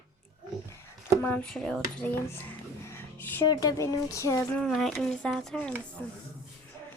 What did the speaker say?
Tamam, şuraya oturayım. Şurada benim kağıdım var. İmza atar mısın?